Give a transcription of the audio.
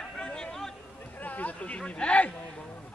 Takový zasažení.